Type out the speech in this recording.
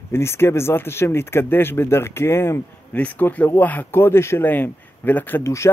ונזכה בעזרת השם להתקדש בדרכיהם, לזכות לרוח הקודש שלהם ולקדושה.